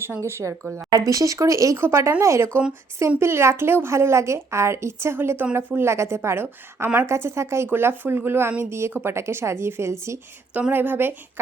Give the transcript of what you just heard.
সঙ্গে শেয়ার করলাম। আর বিশেষ করে এই খোপাটা না এরকম সিম্পল রাখলেও ভালো লাগে, আর ইচ্ছা হলে তোমরা ফুল লাগাতে পারো। আমার কাছে থাকা এই গোলাপ ফুলগুলো আমি দিয়ে খোপাটাকে সাজিয়ে ফেলছি। তোমরা এভাবে।